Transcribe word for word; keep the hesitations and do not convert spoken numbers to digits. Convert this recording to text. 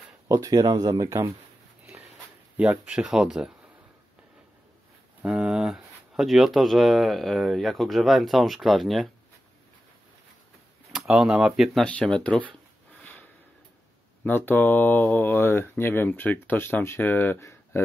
Otwieram, zamykam, jak przychodzę. Chodzi o to, że jak ogrzewałem całą szklarnię, a ona ma piętnaście metrów, no to nie wiem, czy ktoś tam się